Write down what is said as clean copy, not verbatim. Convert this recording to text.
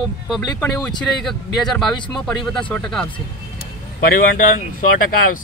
Public પણ એવું ઈચ્છી રહી કે 2022માં પરિવર્તન 100% આવશે. પરિવર્તન 100% આવશે.